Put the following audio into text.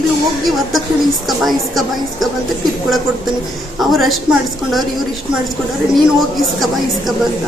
ಹೋಗಿ ವರದಕ್ಷಿಣೆ ಇಸ್ಕಬಾ ಇಸ್ಕಬಾ ಇಸ್ಕಬಾ ಅಂತ ಕಿರುಕುಳ ಕೊಡ್ತಾನೆ. ಅವ್ರು ಅಷ್ಟು ಮಾಡಿಸ್ಕೊಂಡವ್ರು, ಇವ್ರು ಇಷ್ಟು ಮಾಡಿಸ್ಕೊಂಡವ್ರು, ನೀನು ಹೋಗಿ ಇಸ್ಕಬಾ ಇಸ್ಕಬಾ ಅಂತ.